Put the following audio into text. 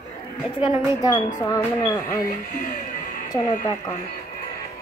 It's gonna be done, so I'm gonna turn it back on.